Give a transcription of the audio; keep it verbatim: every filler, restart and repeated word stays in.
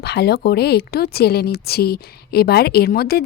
ভালো করে একটু চেলে নিচ্ছি। এবার এর মধ্যে।